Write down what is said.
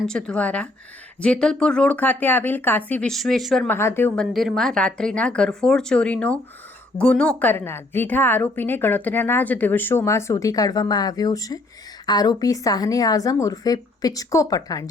દ્વારા જેતલપુર રોડ ખાતે આવેલ કાશી વિશ્વેશ્વર મહાદેવ મંદિરમાં રાત્રિના ઘરફોડ ચોરીનો ગુનો કરનાર રીઢા આરોપીને ગણતરીના જ દિવસોમાં શોધી કાઢવામાં આવ્યો છે. આરોપી શાહને આઝમ ઉર્ફે પિચકો પઠાણ.